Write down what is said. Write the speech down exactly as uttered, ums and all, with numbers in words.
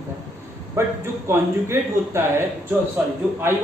है। बट जो कॉन्जुगेट होता है, जो सॉरी जो आई।